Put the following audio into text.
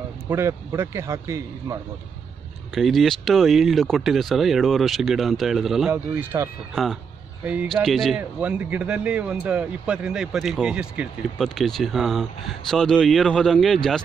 ಬುಡಕ್ಕೆ ಹಾಕಿ ಇದು ಮಾಡ್ಬೋದು. ಓಕೆ, ಇದು ಎಷ್ಟು ಈಲ್ಡ್ ಕೊಟ್ಟಿದೆ ಸರ್? 2.5 ವರ್ಷ ಗಿಡ ಅಂತ ಹೇಳಿದ್ರಲ್ಲ? ಯಾವುದು ಈ ಸ್ಟಾರ್ ಫ್ರೂಟ್? ಹಾಂ. ಈಗಾಗಲೇ ಒಂದು ಗಿಡದಲ್ಲಿ ಒಂದು 20ರಿಂದ 25 ಕೆಜಿ ಕೀಳ್ತೀವಿ. 20 ಕೆಜಿ. ಹಾಂ ಹಾಂ. ಸೊ ಅದು ಏರ್ ಹೋದಂಗೆ ಜಾಸ್ತಿ.